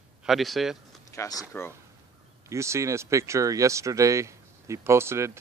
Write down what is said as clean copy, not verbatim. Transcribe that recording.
How do you say it? Cassacro. You seen his picture yesterday. He posted it.